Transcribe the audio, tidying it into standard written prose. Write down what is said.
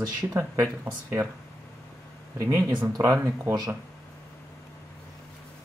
Защита 5 атмосфер. Ремень из натуральной кожи.